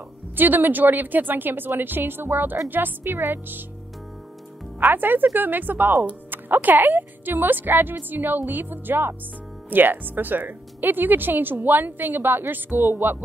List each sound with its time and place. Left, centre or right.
0.4 s speech: right
4.7 s speech: right